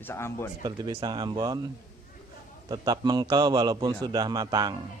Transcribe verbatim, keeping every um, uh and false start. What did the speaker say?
Pisang Ambon. Seperti pisang Ambon, tetap mengkel walaupun ya. Sudah matang.